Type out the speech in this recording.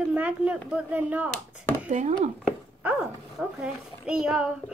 A magnet, but they're not. They are. Oh, okay. They are.